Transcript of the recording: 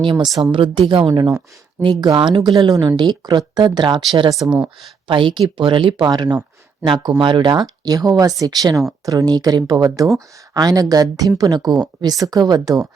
ధాన్యము సమృద్ధిగా ఉండును. నీ గానుగులలో నుండి క్రొత్త ద్రాక్షరసము పైకి పొరలి పారును. నా కుమారుడా, యెహోవా శిక్షను తృణీకరింపవద్దు, ఆయన గద్దింపునకు విసుకవద్దు.